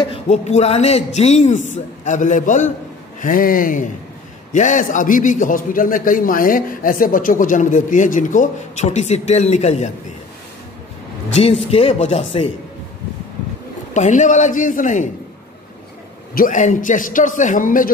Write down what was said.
वो पुराने jeans available हैं। यस, अभी भी हॉस्पिटल में कई माएँ ऐसे बच्चों को जन्म देती हैं जिनको छोटी सी टेल निकल जाती है जीन्स के वजह से। पहनने वाला जीन्स नहीं, जो एंचेस्टर से हम में जो।